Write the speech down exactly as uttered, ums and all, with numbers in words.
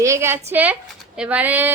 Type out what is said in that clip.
হয়ে গেছে। এবারে।